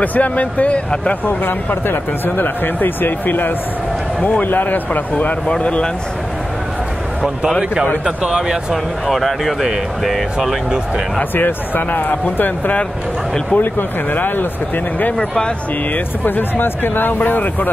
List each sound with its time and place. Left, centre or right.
0.0 s speech: left
1.2 s speech: left
5.6 s speech: left
8.0 s speech: right
9.0 s speech: centre
11.3 s speech: left
15.1 s speech: left
15.9 s speech: left